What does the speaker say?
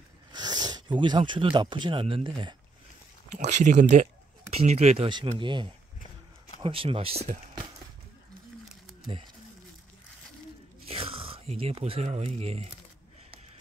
여기 상추도 나쁘진 않는데 확실히 근데 비닐에다가 심은 게 훨씬 맛있어요. 네. 이게 보세요, 이게.